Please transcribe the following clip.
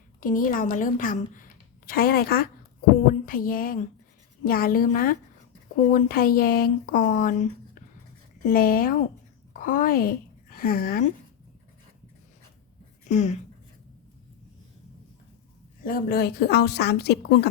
ทีนี้เรามาเริ่มทำ ใช้อะไรคะ คูณทะแยง อย่าลืมนะ คูณทะแยงก่อน แล้วค่อยหาร เริ่มเลยคือเอา 30 คูณกับ